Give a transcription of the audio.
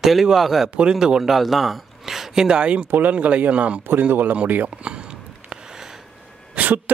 தெளிவாக புரிந்து கொண்டால்தான் இந்த ஐம்புலன்களையும் நாம் புரிந்து கொள்ள முடியும். சுத்த